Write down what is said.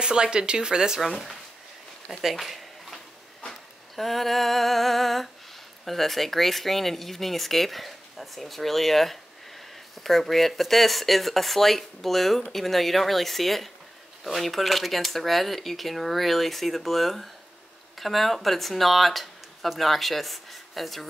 Selected two for this room, I think. Ta-da! What does that say? Grayscreen and Evening Escape. That seems really appropriate. But this is a slight blue, even though you don't really see it. But when you put it up against the red, you can really see the blue come out. But it's not obnoxious, and it's